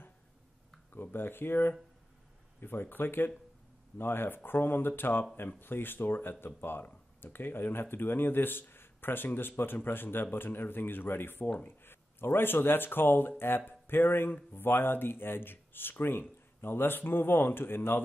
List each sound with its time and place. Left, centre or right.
0.9 s speech: left